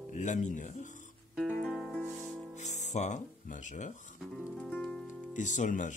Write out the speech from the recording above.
La mineur, Fa majeur et Sol majeur.